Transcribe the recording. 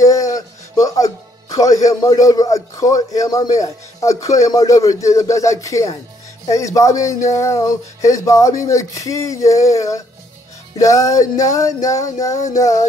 Yeah. But I call him my lover. I call him my man. I call him my lover. Did the best I can. And he's Bobby now. He's Bobby McGee, yeah. Na na na na na.